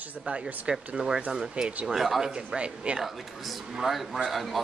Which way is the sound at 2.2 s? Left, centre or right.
Centre.